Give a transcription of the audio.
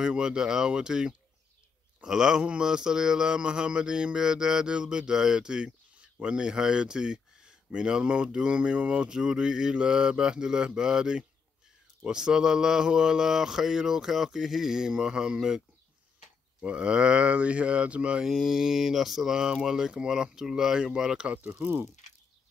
ودعوته. اللهم صل على محمد بعدد البداية والنهاية من الموجود وموجود إلى بعد الأباد. وصلى الله على خير خلقه محمد وآله أجمعين. السلام عليكم ورحمة الله وبركاته.